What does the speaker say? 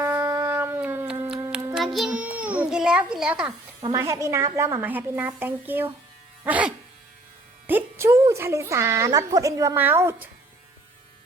มากิน กินแล้วกินแล้วค่ะมาม่า have enough แล้วมาม่า have enough, thank you. ทิชชู่ชาลิสา not put in your mouth.